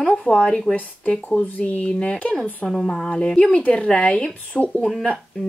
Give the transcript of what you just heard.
Sono fuori queste cosine che non sono male. Io mi terrei su un